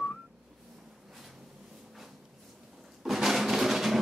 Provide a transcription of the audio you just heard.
(no speech)